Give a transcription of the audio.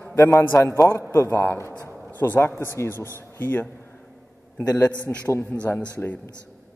Wenn man sein Wort bewahrt, so sagt es Jesus hier in den letzten Stunden seines Lebens.